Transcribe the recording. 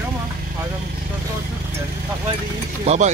Ama hayvan kuşlar falan çok güzeldi. Taklayı da yeni şey. Baba.